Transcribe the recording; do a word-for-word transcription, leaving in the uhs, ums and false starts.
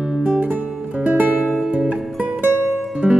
(no speech)